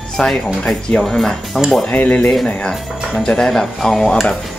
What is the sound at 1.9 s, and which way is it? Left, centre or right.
Speech, left.